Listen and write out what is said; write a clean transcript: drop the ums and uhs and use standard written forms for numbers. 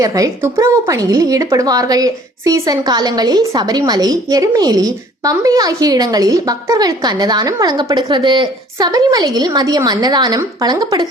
துப்புரவு பணியில் ஈடுபடுவார்கள். சீசன் காலங்களில் சபரிமலை, எருமேலி, பம்பை ஆகிய இடங்களில் பக்தர்களுக்கு அன்னதானம் வழங்கப்படுகிறது. சபரிமலையில் மதியம் அன்னதானம் வழங்கப்படுகிறது.